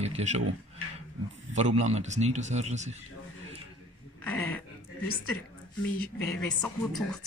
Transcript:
Ja schon. Warum lange das nicht aus eurer Sicht? Wisst ihr, wenn es so gut funktioniert,